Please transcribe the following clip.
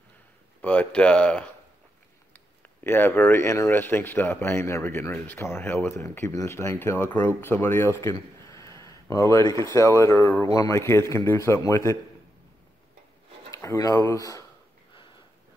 But, yeah, very interesting stuff. I ain't never getting rid of this car. Hell with it. I'm keeping this thing till I croak. Somebody else can, my old lady can sell it, or one of my kids can do something with it. Who knows?